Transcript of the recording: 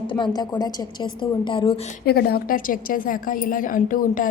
మొత్తం అంతా కూడా చెక్ చేస్తూ ఉంటారు. ఇక డాక్టర్ చెక్ చేశాక ఇలా అంటూ ఉంటారు.